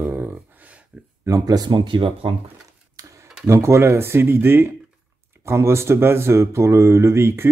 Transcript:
l'emplacement qu'il va prendre. Donc voilà, c'est l'idée. Prendre cette base pour le véhicule.